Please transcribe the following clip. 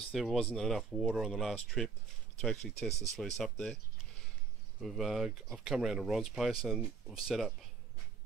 There wasn't enough water on the last trip to actually test the sluice up there. I've come around to Ron's place and we've set up.